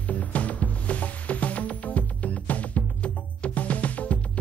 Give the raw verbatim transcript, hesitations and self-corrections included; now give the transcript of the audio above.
(no speech)